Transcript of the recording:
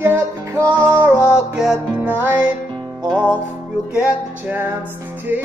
Get the car, I'll get the night off. You'll get the chance to take.